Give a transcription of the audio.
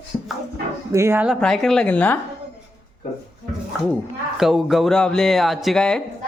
हे ह्याला फ्राय करायला लागेल ना? हो. गौरव आपले आजचे काय?